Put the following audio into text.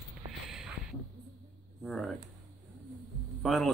All right. Final